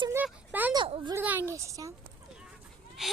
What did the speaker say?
Şimdi ben de buradan geçeceğim.